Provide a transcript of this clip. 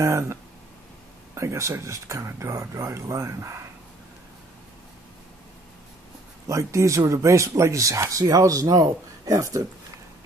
And I guess I just kind of draw a line. Like these were the basement, like you see houses now have to.